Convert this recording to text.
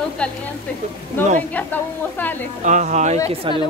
Caliente. No ven que hasta humo sale. Ajá, es que sale.